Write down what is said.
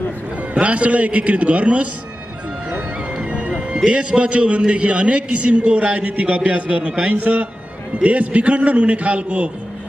राष्ट्रलाई एकीकृत गर्नुहोस्। देश बच्यो भनेदेखि अनेक किसिमको राजनीतिक अभ्यास गर्न पाइन्छ। देश विखण्डन हुने खालको।